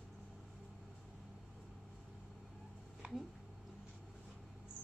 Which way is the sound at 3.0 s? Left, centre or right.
Right.